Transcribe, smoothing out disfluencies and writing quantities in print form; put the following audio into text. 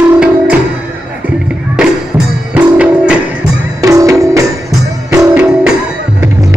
(no speech)